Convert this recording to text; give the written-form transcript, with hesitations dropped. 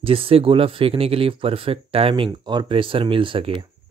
जिससे गोला फेंकने के लिए परफेक्ट टाइमिंग और प्रेशर मिल सके।